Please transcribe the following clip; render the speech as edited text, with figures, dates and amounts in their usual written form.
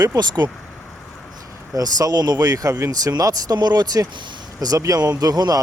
Випуску. З салону виїхав він в 2017 році з об'ємом двигуна.